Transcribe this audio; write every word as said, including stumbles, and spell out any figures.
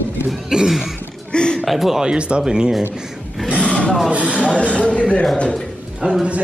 I put all your stuff in here. No, I was just, I was just looking there. I was like, I was just.